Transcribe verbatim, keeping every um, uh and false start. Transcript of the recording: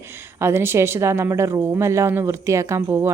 അതിനുശേഷം ദാ നമ്മുടെ റൂമെല്ലാം ഒന്ന് വൃത്തിയാക്കാൻ പോവുകയാണ്.